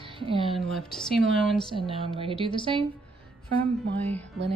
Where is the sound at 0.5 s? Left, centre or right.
Centre.